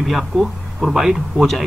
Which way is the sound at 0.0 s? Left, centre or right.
Centre.